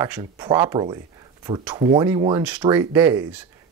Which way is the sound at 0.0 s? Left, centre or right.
Centre.